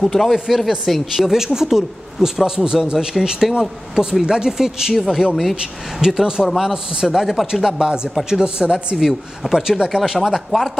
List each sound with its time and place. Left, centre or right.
0.0 s speech: centre
1.1 s speech: centre
5.3 s speech: centre
5.9 s speech: centre
7.8 s speech: centre